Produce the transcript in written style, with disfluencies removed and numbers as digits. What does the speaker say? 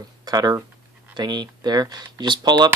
cutter thingy there. You just pull up.